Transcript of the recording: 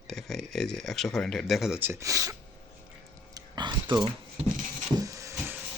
দেখাই, এই যে 100 ফারেনহাইট দেখা যাচ্ছে। তো।